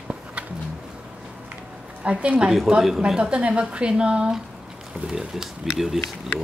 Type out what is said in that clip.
I think my daughter never clean lor. Over here, this video, this lower.